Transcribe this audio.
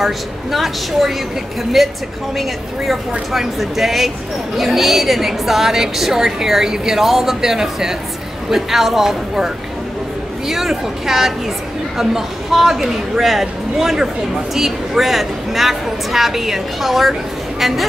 Are not sure you could commit to combing it 3 or 4 times a day, you need an exotic short hair. You get all the benefits without all the work. Beautiful cat. He's a mahogany red, wonderful deep red mackerel tabby in color. And this